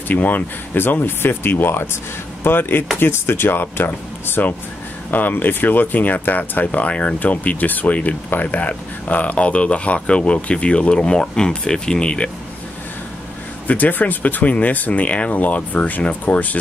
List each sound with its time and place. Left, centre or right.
0.1 s speech: left; by 12.3 s centre
13.7 s speech: left